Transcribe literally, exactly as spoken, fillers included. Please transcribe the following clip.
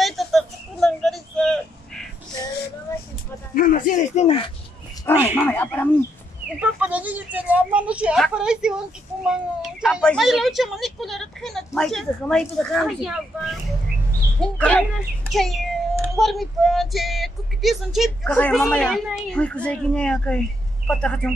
Maytataq kunanqa risaq. Mama Celestina. Ay, mamay, aparamuni. Papalla ñuñuchalla, mana chay aparaysiwanki kuman. Chay maylawchaman nikullarata hina. Maypitaq, maypitaq kanki? Chay warmipa chay kukitisun chay. Kaqaya mamaya, quykusaykiñaya kay pata.